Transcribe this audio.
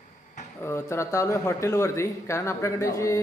तर आता आलो आहे हॉटेलवरती, कारण आपल्याकडे जे